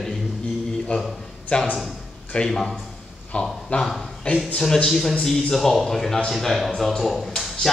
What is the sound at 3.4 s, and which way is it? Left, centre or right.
Speech, centre.